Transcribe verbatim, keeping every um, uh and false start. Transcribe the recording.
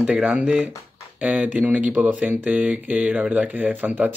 Grande, eh, tiene un equipo docente que la verdad es que es fantástico.